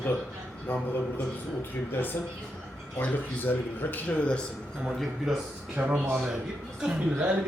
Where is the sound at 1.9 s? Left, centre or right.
Left.